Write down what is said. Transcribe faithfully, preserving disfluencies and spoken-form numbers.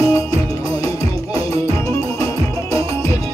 Seni hayır kapalı. Seni.